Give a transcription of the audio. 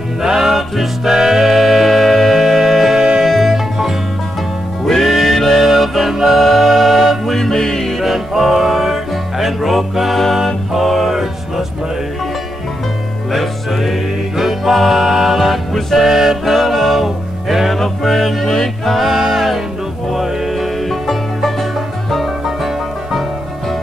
Now to stay. We live and love, we meet and part, and broken hearts must play. Let's say goodbye like we said hello, in a friendly kind of way.